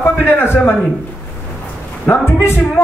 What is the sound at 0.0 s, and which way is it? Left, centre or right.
Speech, left.